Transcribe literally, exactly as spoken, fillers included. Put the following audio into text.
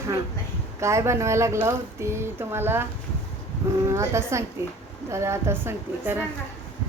हां, काय बनवायला लागलो ती तुम्हाला अं, आता सांगते, जरा आता सांगते, कारण. सांगा.